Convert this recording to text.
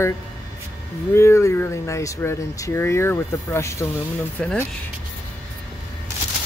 Really, really nice red interior with the brushed aluminum finish.